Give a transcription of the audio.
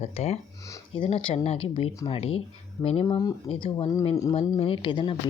ಇದನ್ನು ಚೆನ್ನಾಗಿ ಬೀಟ್ ಮಾಡಿ. ಮಿನಿಮಮ್ ಇದು 1 ಮಿನಿಟ್ ಇದನ್ನು.